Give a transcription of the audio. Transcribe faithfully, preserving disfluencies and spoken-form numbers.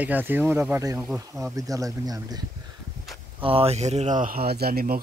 आएका थियौँ र पाटे गाउँको विद्यालय पनि हामीले हेरेर जाने मौका।